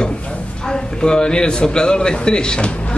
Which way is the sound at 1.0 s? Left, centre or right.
Centre.